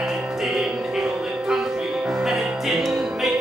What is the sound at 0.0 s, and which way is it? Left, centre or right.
Music, centre.